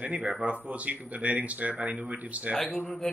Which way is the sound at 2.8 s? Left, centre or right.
Centre.